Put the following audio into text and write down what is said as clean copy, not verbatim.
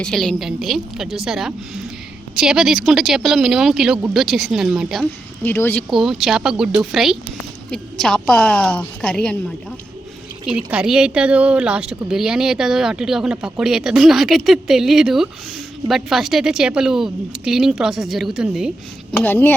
Special ఏంటంటే ఇక్కడ చూసారా, చేప తీసుకుంటే చేపలో మినిమం కిలో గుడ్డు వచ్చేసింది అనమాట. ఈరోజు చేప గుడ్డు ఫ్రై విత్ చేప కర్రీ అనమాట. ఇది కర్రీ అవుతుందో లాస్ట్కు బిర్యానీ అవుతుందో అటు ఇటు కాకుండా పకోడీ అవుతుందో నాకైతే తెలీదు. బట్ ఫస్ట్ అయితే చేపలు క్లీనింగ్ ప్రాసెస్ జరుగుతుంది. ఇవన్నీ.